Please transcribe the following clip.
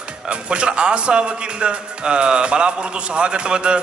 කොච්චර ආසාවකින්ද බලාපොරොත්තු සහගතවද?